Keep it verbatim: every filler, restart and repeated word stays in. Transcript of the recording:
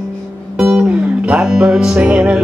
Blackbird singing in